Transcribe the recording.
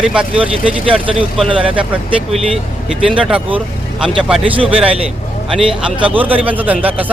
पातळीवर जिथे जिथे अडचणी उत्पन्न झाल्या त्या प्रत्येक वेळी हितेंद्र ठाकूर आमच्या पाठीशी उभे राहिले आणि आमचा गोरगरिबांचा धंदा कसा.